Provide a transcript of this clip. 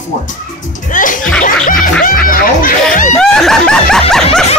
What? No.